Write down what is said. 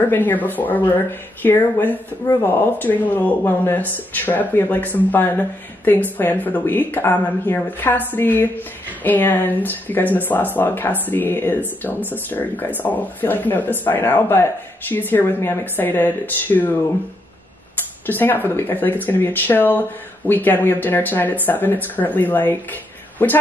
Been here before. We're here with Revolve doing a little wellness trip. We have like some fun things planned for the week. I'm here with Cassidy, and if you guys missed last vlog, Cassidy is Dylan's sister. You guys all feel like know this by now, but she's here with me. I'm excited to just hang out for the week. I feel like it's gonna be a chill weekend. We have dinner tonight at 7. It's currently like, what time?